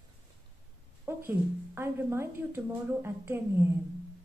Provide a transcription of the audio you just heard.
Okay, I'll remind you tomorrow at 10 a.m.